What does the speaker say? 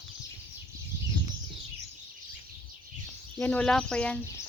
Yan, wala pa yan.